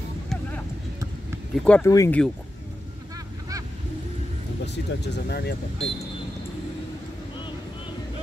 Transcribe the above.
Iko wapi wingi huko? Namba 6 anacheza nani hapa?